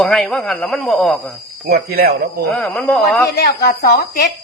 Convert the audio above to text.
ให้ว่าหันแล้วมันบ่ออกอ่ะ งวดที่แล้วเนาะปู เออมันบ่ออก งวดที่แล้วก็27